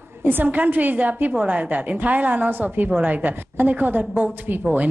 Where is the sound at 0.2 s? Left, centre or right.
Right.